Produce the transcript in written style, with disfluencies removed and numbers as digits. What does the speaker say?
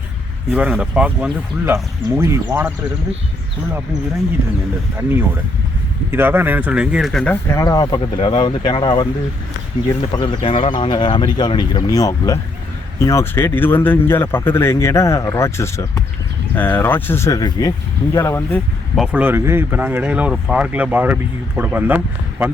இது பாருங்க, அந்த ஃபாக் வந்து ஃபுல்லாக முகில் வானத்திலிருந்து ஃபுல்லாக அப்படியே இறங்கிட்டுருங்க இந்த தண்ணியோட. இதாக தான் நான் சொன்னேன், எங்கே இருக்கேன்டா கனடா பக்கத்தில். அதாவது வந்து கனடா வந்து இங்கேருந்து பக்கத்தில் கனடா, நாங்கள் அமெரிக்காவில் நிற்கிறோம், நியூயார்க்கில், New York state. இது வந்து இந்தியாவில் பக்கத்தில் எங்கேண்டா ராச்செஸ்டர் இருக்குது. இந்தியாவில் வந்து பஃபலோ இருக்குது. இப்போ நாங்கள் இடையில ஒரு பார்க்கில் பார்பிக்யூ போட வந்தோம்.